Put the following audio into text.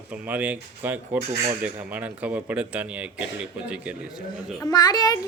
પણ મારી આંખ કાંઈ ખોટું ન દેખાય, માણસને ખબર પડે તાની આંખ કેટલી પહોંચી ગયેલી છે. જો. મારે.